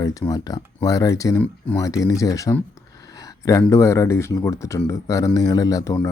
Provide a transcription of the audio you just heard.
അഴിച്ച് മാറ്റാം. വയർ അഴിച്ചതിന് മാറ്റിയതിന് ശേഷം 2 വയർ അഡീഷണൽ കൊടുത്തിട്ടുണ്ട്, കാരണം നീളമില്ലാത്തതുകൊണ്ടാണ്.